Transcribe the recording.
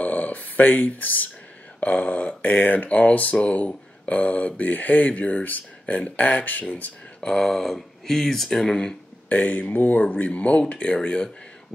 Faiths and also behaviors and actions. He's in a more remote area.